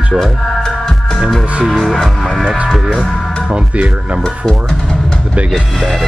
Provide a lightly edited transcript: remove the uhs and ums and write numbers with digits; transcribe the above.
Enjoy, and we'll see you on my next video, Home Theater number 4, the biggest and baddest.